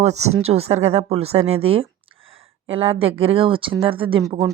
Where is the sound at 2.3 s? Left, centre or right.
Right.